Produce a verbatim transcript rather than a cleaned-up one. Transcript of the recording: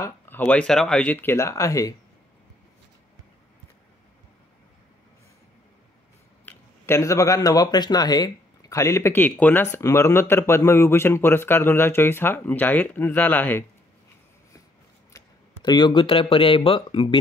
हवाई सराव आयोजित केला आहे. त्यानंतर बघा नवा प्रश्न आहे, खालीलपैकी कोणास मरणोत्तर पद्मविभूषण पुरस्कार दोन हजार चोवीस हा जाहीर झाला आहे? तर योग्य उत्तर आहे पर्याय ब.